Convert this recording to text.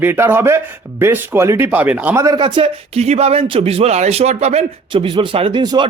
Better হবে, best quality পাবেন। আমাদের কাছে কি কি পাবেন? 24 ভোল্ট 250 ওয়াট পাবেন, 24 ভোল্ট 350 ওয়াট।